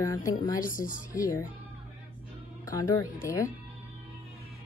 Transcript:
I think Midas is here. Condor, you there?